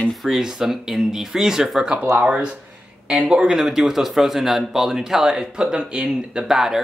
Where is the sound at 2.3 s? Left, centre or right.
Centre.